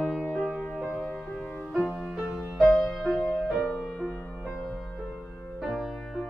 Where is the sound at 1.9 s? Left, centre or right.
Centre.